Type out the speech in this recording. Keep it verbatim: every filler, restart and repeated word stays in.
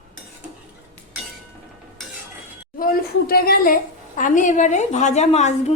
ঝোল ফুটে গেলে আমি এবারে ভাজা মাছগুলো।